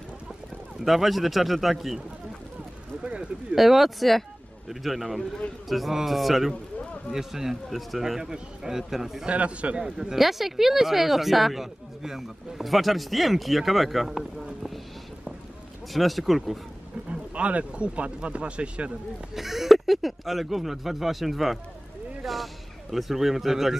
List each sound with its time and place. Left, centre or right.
0.8 s speech: centre
3.0 s speech: right
3.5 s speech: centre
9.3 s speech: right
9.8 s speech: centre
14.1 s speech: centre
15.9 s speech: centre
17.1 s speech: right
19.3 s a man's voice: centre